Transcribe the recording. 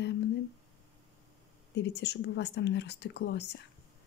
Темним. Дивіться, щоб у вас там не розтеклося.